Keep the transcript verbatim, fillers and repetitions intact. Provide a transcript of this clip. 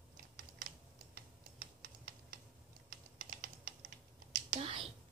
Die.